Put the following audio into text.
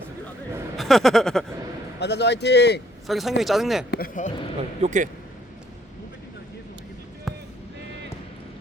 아자자 화이팅! 상경이 짜증내. 욕해.